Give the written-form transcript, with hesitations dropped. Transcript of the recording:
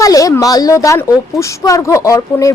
সকালে মাল্যদান ও পুষ্পার্ঘ্য অর্পণের।